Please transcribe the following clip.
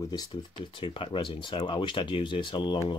with the 2-pack resin. So I wished I'd used this a long,